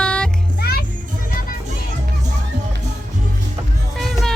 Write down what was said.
Ver. Sıra bende.